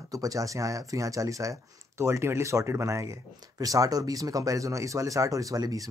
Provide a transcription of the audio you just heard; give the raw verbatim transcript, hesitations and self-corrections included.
तो पचास यहाँ आया, फिर यहाँ चालीस आया, तो अल्टीमेटली सॉर्टेड बनाया गया है। फिर साठ और बीस में कंपैरिजन हुआ, इस वाले साठ और इस वाले बीस में।